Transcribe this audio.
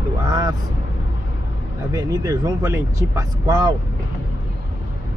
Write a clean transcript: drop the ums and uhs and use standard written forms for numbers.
Do Aço, Avenida João Valentim Pascoal.